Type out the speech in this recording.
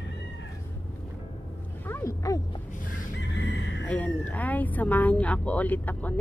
Ay, ay. Ayan guys, samahan niyo ako ulit ako.